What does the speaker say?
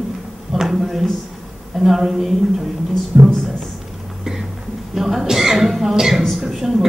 polymerase, and RNA during this process. Now, understanding how transcription